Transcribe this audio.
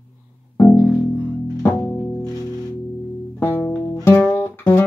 (no speech)